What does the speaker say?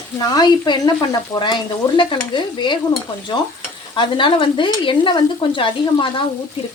நான் இப்போ என்ன பண்ண போகிறேன், இந்த உருளைக்கிழங்கு வேகணும் கொஞ்சம், அதனால வந்து எண்ணெய் வந்து கொஞ்சம் அதிகமாக தான் ஊற்றிருக்கேன்.